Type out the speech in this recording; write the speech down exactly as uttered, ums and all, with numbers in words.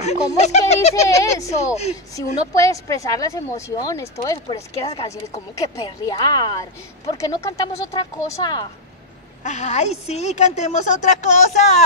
¿Cómo es que dice eso? Si uno puede expresar las emociones, todo eso, pero es que esas canciones, ¿cómo que perrear? ¿Por qué no cantamos otra cosa? Ay, sí, cantemos otra cosa.